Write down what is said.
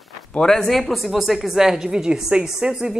Por exemplo, se você quiser dividir 620